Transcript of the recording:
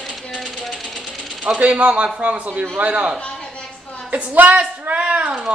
Very, very angry. Okay, Mom, I promise I'll be right up. It's last round, Mom!